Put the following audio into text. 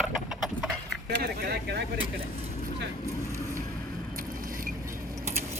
ಕೆಳಗೆ ಬರ್ರಿ ಈ ಕಡೆ.